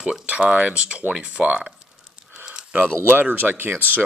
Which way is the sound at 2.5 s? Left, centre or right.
Right.